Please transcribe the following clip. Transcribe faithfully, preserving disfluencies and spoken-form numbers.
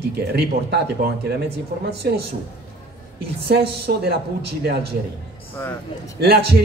Riportate poi anche da mezzi di informazione su il sesso della pugile algerina, la.